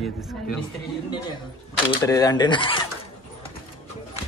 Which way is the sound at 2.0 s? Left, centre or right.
Centre.